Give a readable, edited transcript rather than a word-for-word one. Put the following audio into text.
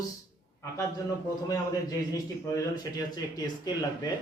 আঁকার জন্য প্রথমে আমাদের যে জিনিসটি প্রয়োজন সেটি হচ্ছে একটি স্কেল লাগবে।